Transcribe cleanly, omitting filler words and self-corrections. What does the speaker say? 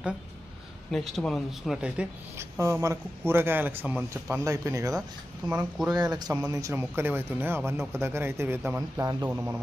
Next మనం చూసుకున్నట్టయితే మనకు కూరగాయలకు సంబంధించిన పండ్లు అయిపోయినాయి కదా. ఇప్పుడు మనం కూరగాయలకు సంబంధించిన మొక్కలు ఏవైతే ఉన్నాయో అవన్నీ ఒక దగ్గర అయితే వేద్దామని ప్లాన్లో ఉన్నాం.